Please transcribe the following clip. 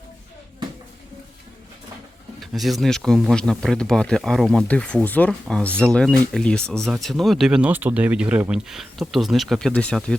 Зі знижкою можна придбати аромадифузор "Зелений ліс" за ціною 99 гривень, тобто знижка 50%.